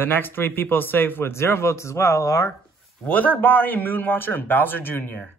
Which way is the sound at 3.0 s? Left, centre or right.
Left.